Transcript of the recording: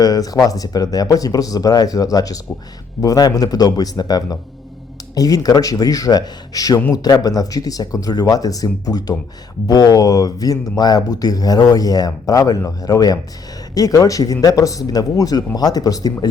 Хвастатися перед нею, а потім просто забирає цю зачіску, бо вона йому не подобається, напевно. І він, коротше, вирішує, що йому треба навчитися контролювати цим пультом, бо він має бути героєм, правильно, героєм. І, коротше, він йде просто собі на вулицю допомагати простим.